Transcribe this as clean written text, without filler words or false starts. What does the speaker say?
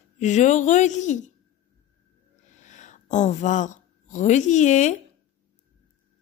Je relie. On va relier.